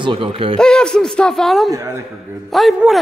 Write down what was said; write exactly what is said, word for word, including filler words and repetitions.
Look okay. They have some stuff on them. Yeah, I think we're good. I whatever.